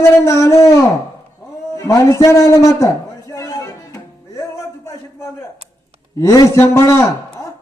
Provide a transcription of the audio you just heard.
ಅಂದ್ರೆ ನಾನು ಮನುಷ್ಯನಲ್ಲ ಮತ್ತ. ಮನುಷ್ಯ ಏನ್ ಮಾಡ್ತೀಪ ಸಿಟ್ಟು ಬಂದ್ರೆ? ಏ ಶಂಬಣ.